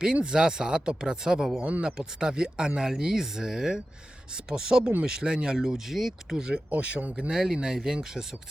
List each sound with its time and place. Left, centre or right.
0.0 s speech: right
2.9 s speech: centre
5.5 s speech: centre
6.3 s speech: centre
6.7 s speech: right
7.3 s speech: centre